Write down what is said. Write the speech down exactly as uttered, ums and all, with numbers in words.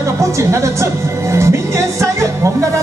个不简单的政府。明年三月，我们大家。